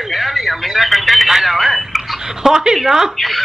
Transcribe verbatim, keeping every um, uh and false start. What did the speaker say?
गया नहीं, मेरा कंटेंट खा जाओ है। हाय राम।